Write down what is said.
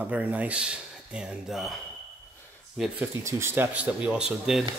Very nice. And we had 52 steps that we also did.